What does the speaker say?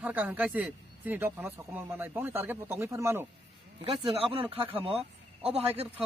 Tharka hwnkhe se chini dophano sokomor manai, bongni target bo tongwi phano mano. Hwnkhe chwng abono kha khamo, obo hai khe.